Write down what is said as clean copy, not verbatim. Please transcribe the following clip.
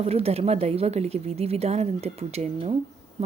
ಅವರು ಧರ್ಮ ದೈವಗಳಿಗೆ ವಿಧಿವಿಧಾನದಂತೆ ಪೂಜೆಯನ್ನು.